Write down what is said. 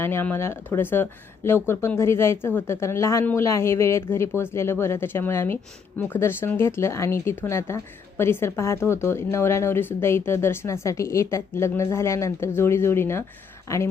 आणि आम्हाला थोडंसं लवकर पण घरी जायचं होतं, कारण लहान मुलं आहे, वेळेत घरी पोहोचलेलं बरं. त्याच्यामुळे आम्ही मुखदर्शन घेतलं आणि तिथून आता परिसर पाहत होतो. नवरा नवरीसुद्धा इथं दर्शनासाठी येतात लग्न झाल्यानंतर जोडीजोडीनं. आणि.